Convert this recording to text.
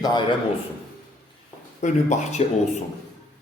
Dairem olsun. Önü bahçe olsun.